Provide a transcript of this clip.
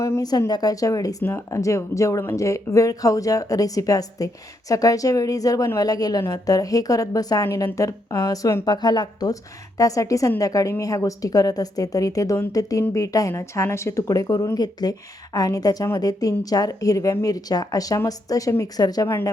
मी संध्याकाळच्या वेळेस ना जेवढं म्हणजे वेळ खाऊ ज्या रेसिपी असते, सकाळच्या वेळी जर बनवायला गेलं ना तर हे करत बसा आणि नंतर स्वयंपाक हा लागतोच, त्यासाठी संध्याकाळी मी ह्या गोष्टी करत असते. तर इथे 2 ते 3 बीट आहे ना छान असे तुकडे करून घेतले आणि त्याच्यामध्ये 3-4 हिरव्या मिरच्या अशा मस्त अशा मिक्सरच्या भांड्या.